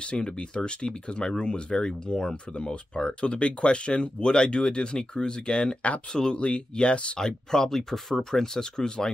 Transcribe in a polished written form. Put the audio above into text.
Seemed to be thirsty because my room was very warm for the most part. So the big question, would I do a Disney cruise again? Absolutely, yes. I probably prefer Princess Cruise Line.